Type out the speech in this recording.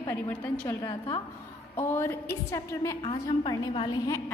परिवर्तन चल रहा था और इस चैप्टर में आज हम पढ़ने वाले हैं।